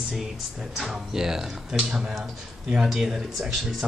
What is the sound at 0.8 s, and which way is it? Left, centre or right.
Speech, centre.